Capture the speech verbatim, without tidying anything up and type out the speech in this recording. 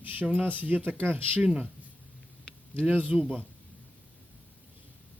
Що в нас є така шина для зуба.